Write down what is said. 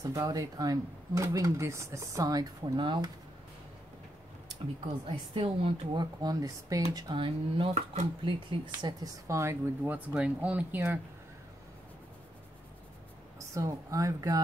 About it. I'm moving this aside for now because I still want to work on this page. I'm not completely satisfied with what's going on here. So I've got